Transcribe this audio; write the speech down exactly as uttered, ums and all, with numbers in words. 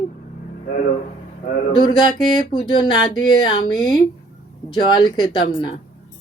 দুর্গাকে পুজো না দিয়ে আমি জল খেতাম না।